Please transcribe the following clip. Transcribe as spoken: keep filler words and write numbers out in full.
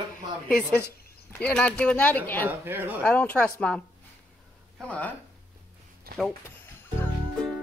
He says, you're not doing that again. Here, look. I don't trust Mom. Come on. Nope.